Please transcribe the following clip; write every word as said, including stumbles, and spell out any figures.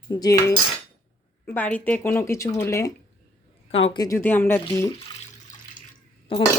যে বাড়িতে কোনো কিছু হলে কাউকে যদি আমরা দিই, তখন।